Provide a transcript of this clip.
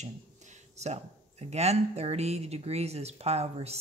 So again, 30 degrees is pi over